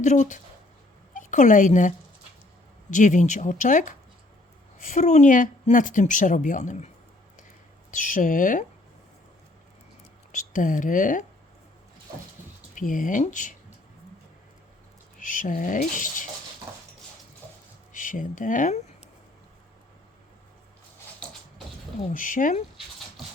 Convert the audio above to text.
Drut i kolejne 9 oczek frunie nad tym przerobionym. 3, 4, 5, 6, 7, 8.